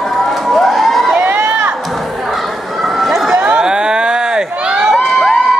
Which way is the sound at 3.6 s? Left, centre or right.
Centre.